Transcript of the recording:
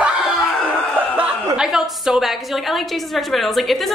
I felt so bad because you're like, I like Jason's reaction better. I was like, if this